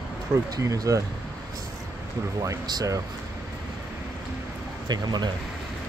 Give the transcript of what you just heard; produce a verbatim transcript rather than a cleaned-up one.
protein as I would have liked, so I think I'm gonna.